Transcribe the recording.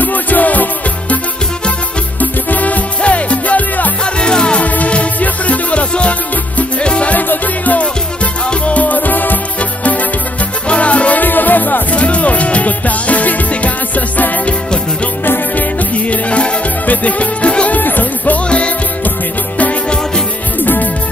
Mucho. ¡Hey! ¡Y arriba, arriba! Siempre en tu corazón estaré contigo, amor. Para Rodrigo Rojas, saludos. Me contaron que te casaste con un hombre que no quieres. Me dejaste porque soy pobre, porque no tengo dinero.